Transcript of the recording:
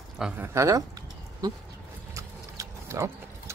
啊，尝尝，嗯，来。